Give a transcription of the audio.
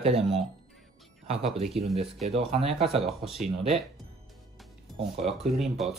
けでもハーフアップできるんですけど、華やかさが欲しいので、今回はクルリンパを